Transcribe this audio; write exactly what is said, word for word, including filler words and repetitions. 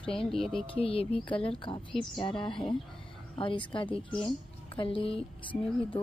Friend ये देखिए, ये भी कलर काफ़ी प्यारा है और इसका देखिए कली, इसमें भी दो।